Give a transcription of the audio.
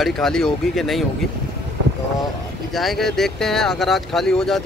गाड़ी खाली होगी कि नहीं होगी, तो अभी जाएंगे देखते हैं। अगर आज खाली हो जाती।